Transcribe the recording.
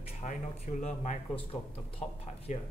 Trinocular microscope, the top part here.